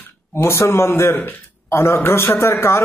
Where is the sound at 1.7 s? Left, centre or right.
Left.